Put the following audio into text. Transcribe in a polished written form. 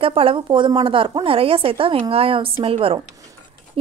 Cup அளவு போதுமானதாக இருக்கும். நிறைய சேர்த்தா வெங்காயம் ஸ்மெல் வரும்.